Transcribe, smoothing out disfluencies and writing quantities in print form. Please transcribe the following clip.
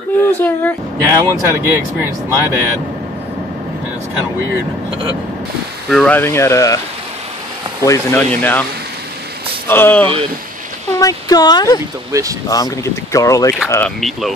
Loser. Yeah, I once had a gay experience with my dad. And it's kind of weird. We're arriving at a Blazin' Onion now. Oh. Oh my god. It's gonna be delicious. I'm gonna get the garlic meatloaf.